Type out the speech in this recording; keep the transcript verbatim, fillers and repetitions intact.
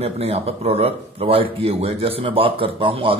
अपने यहाँ पर प्रोडक्ट प्रोवाइड किए हुए हैं। जैसे मैं बात करता हूँ।